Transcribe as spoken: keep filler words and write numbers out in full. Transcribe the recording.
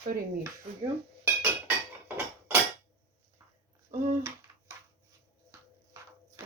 Перемішую. О.